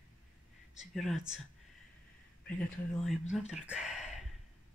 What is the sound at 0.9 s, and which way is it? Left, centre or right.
Speech, centre.